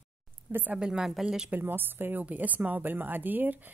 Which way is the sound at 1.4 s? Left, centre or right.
Right.